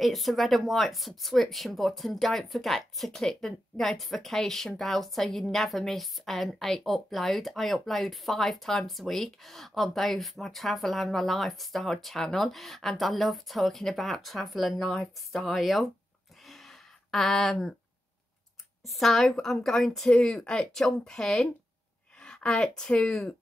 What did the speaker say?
It's a red and white subscription button. Don't forget to click the notification bell so you never miss a upload. I upload 5 times a week on both my travel and my lifestyle channel, and I love talking about travel and lifestyle. So I'm going to jump in to